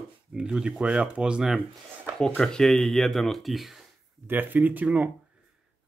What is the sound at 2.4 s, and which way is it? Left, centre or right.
Speech, centre.